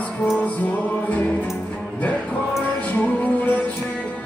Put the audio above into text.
Prozore, nekome žureći.